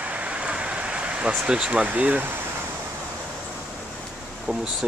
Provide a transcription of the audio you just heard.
Bastante madeira, como sempre.